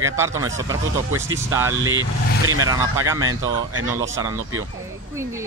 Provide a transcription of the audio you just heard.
Che partono e soprattutto questi stalli prima erano a pagamento e non lo saranno più. Okay, quindi.